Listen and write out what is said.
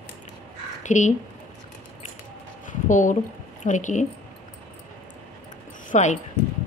3 4 और एक ये 5।